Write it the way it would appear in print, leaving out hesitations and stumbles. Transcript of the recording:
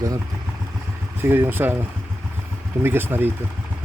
Siguro yung sa ano, tumigas na rito.